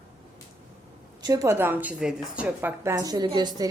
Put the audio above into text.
Çöp adam çiz Ediz. Çöp. Bak ben şöyle göstereyim.